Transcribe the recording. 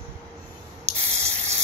(no speech)